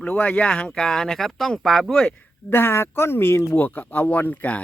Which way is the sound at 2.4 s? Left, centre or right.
Left.